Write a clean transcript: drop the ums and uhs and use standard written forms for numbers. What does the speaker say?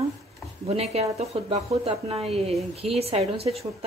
भुने के तो ख़ुद ब खुद अपना ये घी साइडों से छूटता।